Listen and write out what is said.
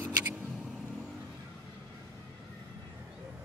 (no speech)